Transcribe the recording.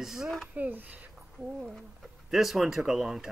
Roof is cool. This one took a long time.